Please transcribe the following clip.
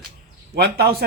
1,000.